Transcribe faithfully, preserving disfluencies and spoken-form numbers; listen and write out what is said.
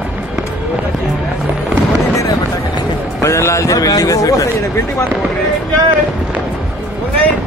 भजन Lal ji building में। Building.